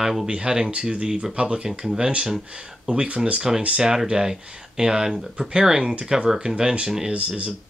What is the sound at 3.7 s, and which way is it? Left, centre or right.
Speech, right.